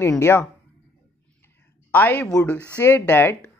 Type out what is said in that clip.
India. I would say that.